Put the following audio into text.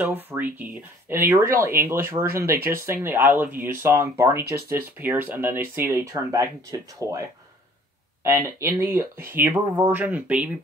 So freaky. In the original English version, they just sing the I Love You song, Barney just disappears, and then they see they turn back into a toy. And in the Hebrew version, Baby